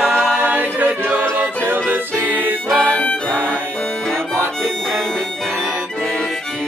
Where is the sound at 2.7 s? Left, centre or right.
Left.